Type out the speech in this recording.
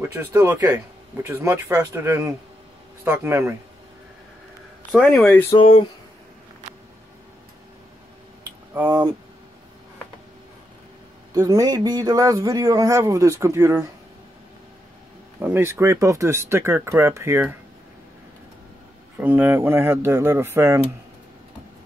Which is still okay, which is much faster than stock memory. So anyway, this may be the last video I have of this computer. Let me scrape off this sticker crap here from the when I had the little fan.